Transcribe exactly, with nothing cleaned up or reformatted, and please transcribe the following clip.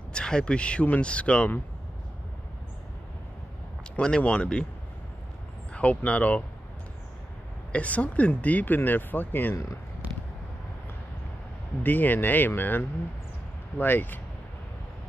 Type of human scum when they want to be. Hope not all. It's something deep in their fucking D N A, man. Like,